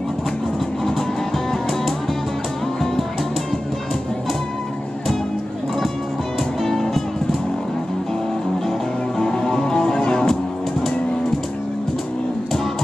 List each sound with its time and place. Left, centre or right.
1.5 s music: centre
6.6 s music: centre
9.3 s music: centre